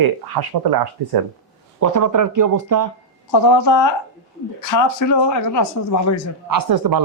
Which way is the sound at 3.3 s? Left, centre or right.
Left.